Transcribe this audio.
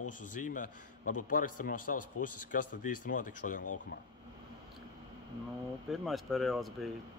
Mūsu zīmē. Varbūt paraksturo no savas puses, kas tad īsti notika šodien laukumā? Nu, pirmais periods bija.